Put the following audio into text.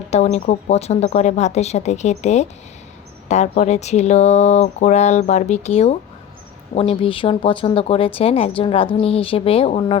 উনি খুব পছন্দ করে ভাতের সাথে খেতে। তারপরে ছিল কোরাল বারবিকিউ, উনি ভীষণ পছন্দ করেছেন। একজন রাঁধুনি হিসেবে অন্য।